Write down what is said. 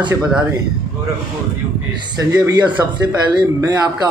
से पधारे हैं? गोरखपुर, यूपी। संजय भैया, सबसे पहले मैं आपका